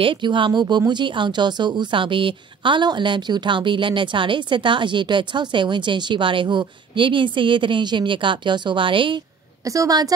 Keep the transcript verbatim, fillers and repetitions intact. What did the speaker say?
ဗျူဟာမှူးဗိုလ်မှူးကြီးအောင်ကျော်စိုးဦးဆောင်ပြီး အားလုံးအလံဖြူထောင်ပြီးလက်နက်ချတဲ့စစ်သားအရေအတွက်ခြောက်ဆယ်ဝန်းကျင်ရှိပါတယ်ဟု မြေပြင်စစ်ရေးသတင်းရင်းမြစ်ကပြောဆိုပါတယ်။ အဆိုပါ